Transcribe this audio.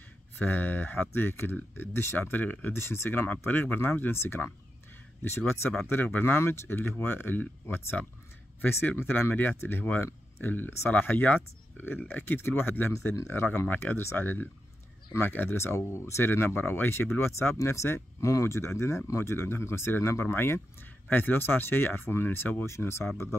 فحاطيك الدش عن طريق دش انستغرام عن طريق برنامج الانستغرام، دش الواتساب عن طريق برنامج اللي هو الواتساب. فيصير مثل عمليات اللي هو الصلاحيات، أكيد كل واحد له مثل رقم MAC address على ال MAC address أو serial number أو اي شيء بالواتساب نفسه مو موجود عندنا، موجود عندهم يكون serial number معين، بحيث لو صار شيء يعرفون من اللي سووا شنو صار بالضبط.